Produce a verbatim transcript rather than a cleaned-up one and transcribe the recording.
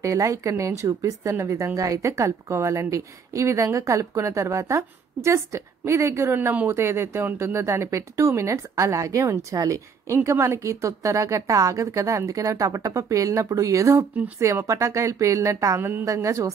ఇలా ఇక్కడ నేను చూపిస్తున్న విధంగా అయితే కలుపుకోవాలండి. ఈ విధంగా కలుపుకున్న తర్వాత జస్ట్ మీ దగ్గర ఉన్న మూత ఏదైతే ఉంటుందో దాన్ని పెట్టి టూ మినిట్స్ అలాగే ఉంచాలి. ఇంకా మనకి తొత్తర గట్ట ఆగదు కదా, అందుకని టపటప పేలినప్పుడు ఏదో సీమ పటాకాయలు పేలినట్టు ఆనందంగా చూస్తాం.